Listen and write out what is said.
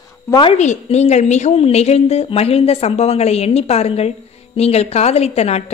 வாழ்வில் நீங்கள் மிகவும் நெகிழ்ந்து மகிழ்ந்த சம்பவங்களை எண்ணி பாருங்கள். நீங்கள் காதலித்த நாட்கள்.